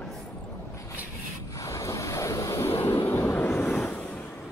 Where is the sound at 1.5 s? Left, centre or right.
Left.